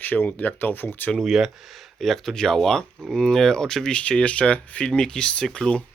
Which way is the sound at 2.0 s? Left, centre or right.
Centre.